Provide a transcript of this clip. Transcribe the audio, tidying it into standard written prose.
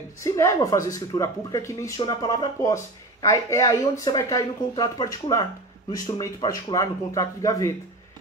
Se negam a fazer escritura pública que menciona a palavra posse. É aí onde você vai cair no contrato particular, no instrumento particular, no contrato de gaveta.